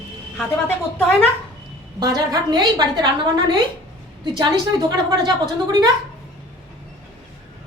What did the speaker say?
হাতে পাতে করতে হয় না? বাজার ঘাট নেই, বাড়িতে রান্না বান্না নেই? তুই জানিস না আমি দোকানে ফোকানে যা পছন্দ করি না?